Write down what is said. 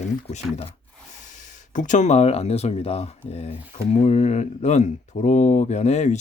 곳입니다. 북촌마을 안내소입니다. 예, 건물은 도로변에